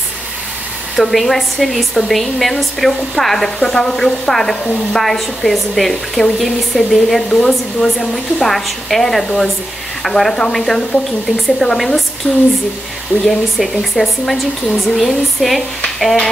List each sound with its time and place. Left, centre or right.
0.9 s speech: centre
12.2 s a sound: left
13.2 s speech: centre